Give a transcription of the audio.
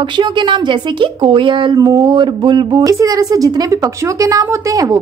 पक्षियों के नाम जैसे कि कोयल, मोर, बुलबुल, इसी तरह से जितने भी पक्षियों के नाम होते हैं वो।